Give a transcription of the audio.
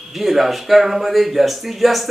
जी राजकारणामध्ये जास्तीत जास्त.